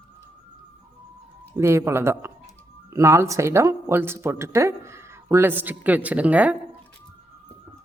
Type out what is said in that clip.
இதே போல் தான் நாலு சைடும் ஹோல்ஸ் போட்டுட்டு உள்ளே ஸ்டிக்கு வச்சுடுங்க.